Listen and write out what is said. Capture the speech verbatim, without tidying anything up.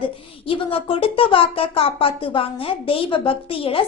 இவங்க கொடுத்த வாக்க காப்பாத்துவாங்க. தெய்வ பக்தியில.